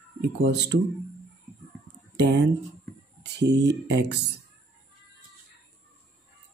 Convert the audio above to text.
Equals to tan 3x।